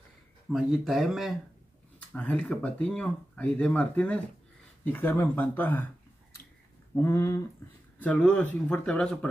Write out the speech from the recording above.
Mayita M, Angélica Patiño, Aide Martínez y Carmen Pantoja. Un saludo y un fuerte abrazo para